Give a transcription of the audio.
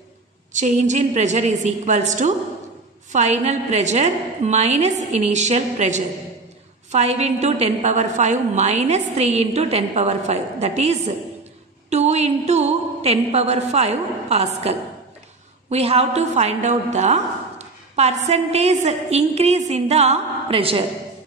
Change in pressure is equals to final pressure minus initial pressure. 5 into 10 power 5 minus 3 into 10 power 5, that is 2 into 10 power 5 Pascal. We have to find out the percentage increase in the pressure.